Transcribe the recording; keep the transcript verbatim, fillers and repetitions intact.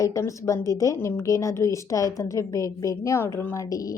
Items ಬಂದಿದೆ. ನಿಮಗೇನಾದರೂ ಇಷ್ಟ ಆಯ್ತಂದರೆ ಬೇಗ ಬೇಗನೆ ಆರ್ಡ್ರ್ ಮಾಡಿ.